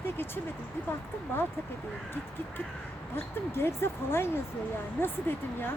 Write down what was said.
De geçemedim. Bir baktım Maltepe'deyim. Git git git. Baktım Gebze falan yazıyor yani. Nasıl dedim ya.